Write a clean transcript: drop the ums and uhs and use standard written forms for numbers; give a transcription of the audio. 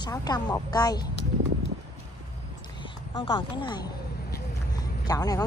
600 một cây. Con còn cái này, chậu này con.